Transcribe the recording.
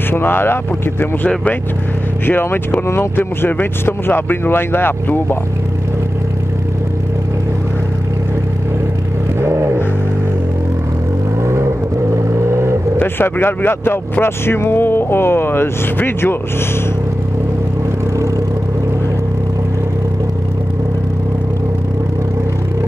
Funcionará, porque temos evento. Geralmente quando não temos evento, estamos abrindo lá em Indaiatuba. É isso aí, obrigado, obrigado. Até o próximo vídeos.